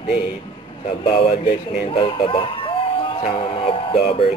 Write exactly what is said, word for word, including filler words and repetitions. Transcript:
Dave sa Bawal Judgmental Ka Ba? Kasama mga dubber.